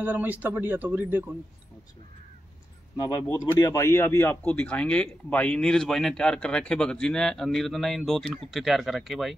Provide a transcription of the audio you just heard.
नजर में इससे बढ़िया तो ब्रीड कोनी। अच्छा ना भाई, बहुत बढ़िया भाई। अभी आपको दिखाएंगे भाई, नीरज भाई ने तैयार कर रखे, भगत जी ने, नीरज ने इन 2-3 कुत्ते तैयार कर रखे भाई।